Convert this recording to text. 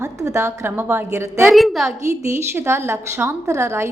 ಮಹತ್ವದ ಕ್ರಮವಾಗಿರುತ್ತೆ. ಇದರಿಂದಾಗಿ ದೇಶದ ಲಕ್ಷಾಂತರ.